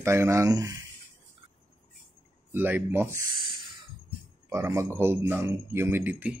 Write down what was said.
Tayo ng live moss para mag-hold ng humidity.